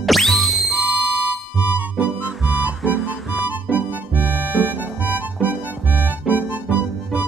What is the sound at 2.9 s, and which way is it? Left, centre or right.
Music, centre.